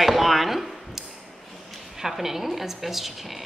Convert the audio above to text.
Line happening as best you can.